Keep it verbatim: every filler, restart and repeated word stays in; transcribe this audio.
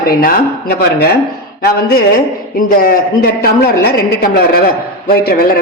அப்படின்னா இங்க பாருங்க, நான் வந்து இந்த இந்த டம்ளர்ல ரெண்டு டம்ளர் ரவை, ஒயிட் வெள்ளை.